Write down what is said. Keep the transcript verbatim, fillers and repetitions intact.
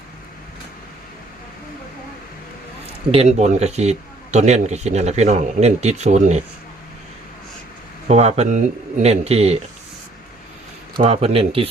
เด่นบนกับขีดตัวเน้นกับขีดนี่แหละพี่น้องเน้นติดศูนย์นี่ เพราะว่าเพิ่นเน้นที่ เพราะว่าเพิ่นเน้นที่